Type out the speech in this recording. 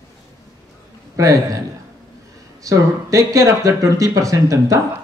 ಪ್ರಯೋಜನ ಇಲ್ಲ. So take care of the 20% ಅಂತ.